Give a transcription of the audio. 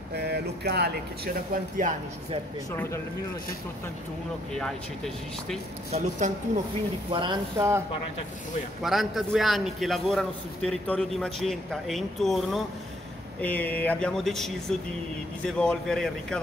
Locale che c'è da quanti anni, Giuseppe? Sono dal 1981 che AICIT esiste. Dall'81, quindi 42 anni. 42 anni che lavorano sul territorio di Magenta e intorno, e abbiamo deciso di devolvere il ricavato.